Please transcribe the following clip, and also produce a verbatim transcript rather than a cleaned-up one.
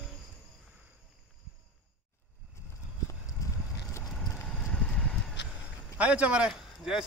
Hi അച്ഛന്മാരെ, ജയ.